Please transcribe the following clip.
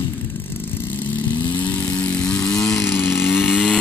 (no speech)